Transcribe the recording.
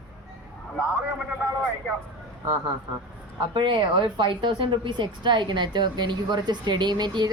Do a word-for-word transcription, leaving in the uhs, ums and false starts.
നാളെയോ മറ്റന്നാളോ അയക്കാം. ആ ഹാ ഹാ അപ്പോഴേ ഒരു five thousand rupees extra അയക്കണം അച്ഛാ. എനിക്ക് കുറച്ച് സ്റ്റഡി മെറ്റീരിയൽ.